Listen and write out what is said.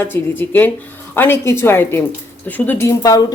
Chilli chicken, অনেক কিছু item. তো শুধু ডিম পাউরুটি।